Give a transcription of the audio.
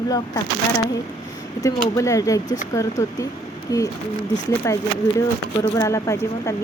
Blog टाकणार आहे. इथे मोबाईल ॲडजस्ट करत होती की दिसले पाहिजे, व्हिडिओ बरोबर आला पाहिजे, म्हणून त्यांनी.